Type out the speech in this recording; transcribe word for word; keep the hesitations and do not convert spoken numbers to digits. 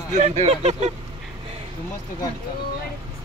तू मस्त गाडी चालवते.